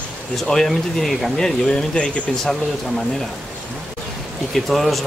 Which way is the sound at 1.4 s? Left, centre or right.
Centre.